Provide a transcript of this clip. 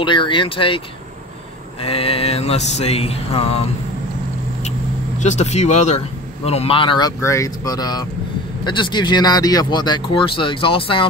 Air intake, and let's see, just a few other little minor upgrades, but that just gives you an idea of what that Corsa exhaust sounds.